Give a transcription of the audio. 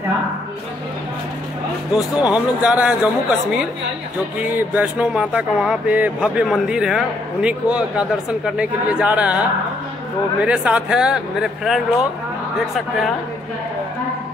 दोस्तों हम लोग जा रहे हैं जम्मू कश्मीर, जो कि वैष्णो माता का वहाँ पे भव्य मंदिर है, उन्हीं को का दर्शन करने के लिए जा रहे हैं। तो मेरे साथ है मेरे फ्रेंड लोग, देख सकते हैं।